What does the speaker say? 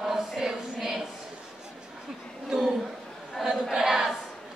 Els seus nets. Tu educaràs.